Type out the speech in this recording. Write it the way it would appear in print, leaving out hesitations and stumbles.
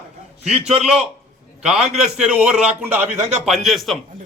ఫ్యూచర్లో కాంగ్రెస్ ఓవర్ రాకుండా ఆ విధంగా పనిచేస్తాం.